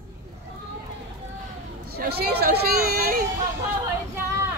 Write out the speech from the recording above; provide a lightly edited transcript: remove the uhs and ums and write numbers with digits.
小心小心！快回家。